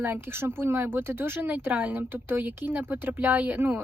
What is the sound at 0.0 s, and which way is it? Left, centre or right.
Speech, right.